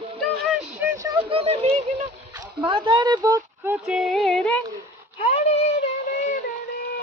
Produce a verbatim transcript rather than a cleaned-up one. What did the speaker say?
হাস্যে সকল বিঘ্ন বাধার বক্ষ চেরে। হরে রে রে রে রে।